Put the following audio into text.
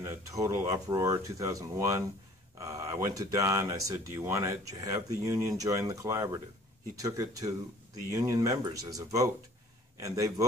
In a total uproar, 2001, I went to Don. I said, do you want to have the union join the collaborative? He took it to the union members as a vote, and they voted.